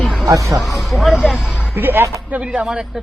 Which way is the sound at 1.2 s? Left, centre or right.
Centre.